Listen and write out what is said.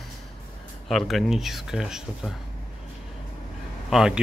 Органическое что-то. А,